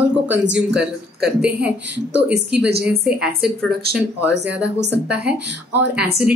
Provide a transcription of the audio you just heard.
को कंज्यूम करते हैं तो इसकी वजह से एसिड प्रोडक्शन और ज़्यादा हो सकता है और एसिडिटी।